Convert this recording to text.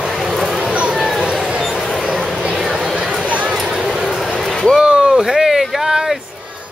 Whoa, hey guys!